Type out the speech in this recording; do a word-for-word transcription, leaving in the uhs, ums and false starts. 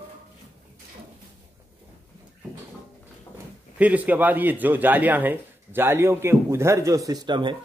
फिर इसके बाद ये जो जालियां हैं, जालियों के उधर जो सिस्टम है।